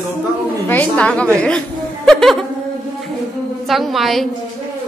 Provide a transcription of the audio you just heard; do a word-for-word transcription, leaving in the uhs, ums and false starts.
Vai ta ka mai. Chang mai.